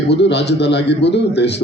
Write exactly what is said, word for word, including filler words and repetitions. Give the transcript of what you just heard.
ರಾಜ್ಯದಲ್ಲಾಗಿರ್ಬೋದು, ದೇಶದ.